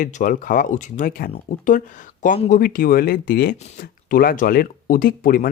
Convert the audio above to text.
জল খাওয়া উচিত নয় কেন? উত্তর, কম গভীর টিউবওয়েলের দিয়ে তোলা জলের অধিক পরিমাণে।